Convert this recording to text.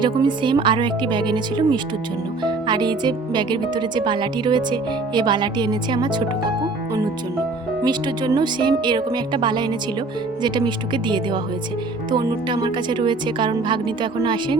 এরকমই সেম আরও একটি ব্যাগ এনেছিল মিষ্টুর জন্য। আর এই যে ব্যাগের ভিতরে যে বালাটি রয়েছে, এই বালাটি এনেছে আমার ছোটো কাকু অনুর জন্য। মিষ্টুর জন্য সেম এরকমই একটা বালা এনেছিল, যেটা মিষ্টুকে দিয়ে দেওয়া হয়েছে। তো অনুরটা আমার কাছে রয়েছে, কারণ ভাগ্নি তো এখনও আসেনি।